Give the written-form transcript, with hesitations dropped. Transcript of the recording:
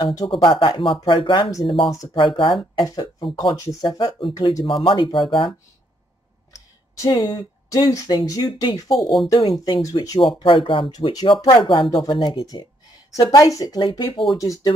And I talk about that in my programs, in the master program, Effort from Conscious Effort, including my money program, to do things. You default on doing things which you are programmed, of a negative. So basically, people will just do